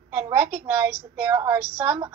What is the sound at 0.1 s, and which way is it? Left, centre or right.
A woman's voice, centre.